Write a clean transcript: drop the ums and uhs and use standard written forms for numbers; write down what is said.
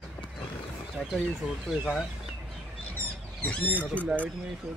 चाचा ये शॉट तो ऐसा है, इतनी अच्छी लाइट में ये शॉट।